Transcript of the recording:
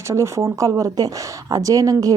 ಅಷ್ಟರಲ್ಲಿ phone call ಬರುತ್ತೆ. ಅಜಯ್ ನಂಗೆ.